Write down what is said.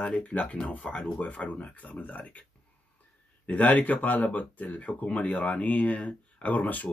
لكنهم فعلوه ويفعلون أكثر من ذلك. لذلك طالبت الحكومة الإيرانية عبر مسؤول.